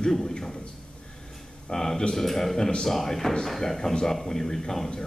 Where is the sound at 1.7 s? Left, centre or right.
Centre.